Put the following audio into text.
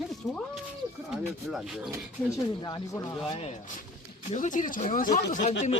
좋아 그런 아니요, 별로 안 좋아해요. 텐션인데 아니구나. 좋아해요. 여기서 조용한 사람도 사진 찍는.